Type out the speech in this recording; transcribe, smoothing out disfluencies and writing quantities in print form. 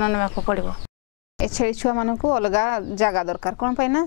ନେବାକୁ ପଡ଼ିବ। ଏ ଛେଳି ଛୁଆମାନଙ୍କୁ ଅଲଗା ଜାଗା ଦରକାର। କ'ଣ ପାଇଁ ନା?